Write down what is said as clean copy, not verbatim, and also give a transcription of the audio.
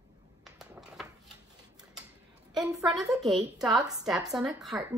In front of the gate, Dog steps on a carton.